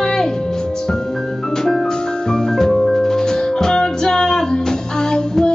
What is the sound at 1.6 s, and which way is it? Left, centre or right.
Music, centre.